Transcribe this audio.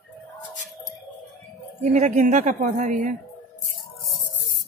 ये मेरा गेंदा का पौधा भी है।